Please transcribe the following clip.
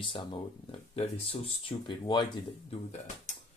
Mode. That is so stupid. Why did they do that?